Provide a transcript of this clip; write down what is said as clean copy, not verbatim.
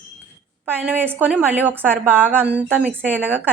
పైన వేసుకొని మళ్ళీ ఒకసారి బాగా అంతా మిక్స్ అయ్యేలాగా.